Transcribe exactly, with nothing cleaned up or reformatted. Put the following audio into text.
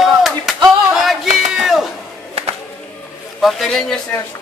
Тагил! Повторение.